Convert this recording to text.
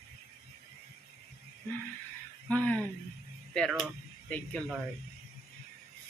Pero, thank you, Lord.